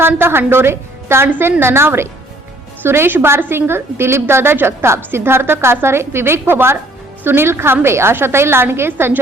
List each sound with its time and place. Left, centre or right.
0.0 s a woman's voice: right
1.3 s a woman's voice: right